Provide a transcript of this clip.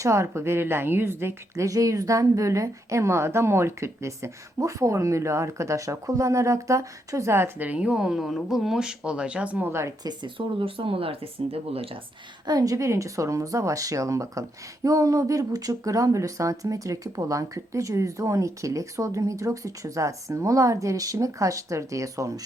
Çarpı verilen yüzde kütlece yüzden bölü MA'da mol kütlesi. Bu formülü arkadaşlar kullanarak da çözeltilerin yoğunluğunu bulmuş olacağız. Molaritesi sorulursa molaritesini de bulacağız. Önce birinci sorumuza başlayalım bakalım. Yoğunluğu 1,5 gram bölü santimetre küp olan kütlece %12'lik sodyum hidroksit çözeltisinin molar derişimi kaçtır diye sormuş.